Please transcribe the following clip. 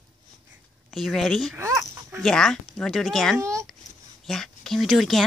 Are you ready? Yeah? You want to do it again? Yeah? Can we do it again?